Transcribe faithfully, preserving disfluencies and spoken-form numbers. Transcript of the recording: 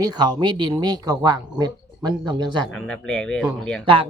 มีเขามีดินมีข้าวกว้างเม็ดมันต้องจังซั่น อันดับแรกเลยต้องเลี้ยง ตาก